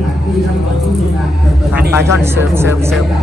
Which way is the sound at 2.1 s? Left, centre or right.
Centre.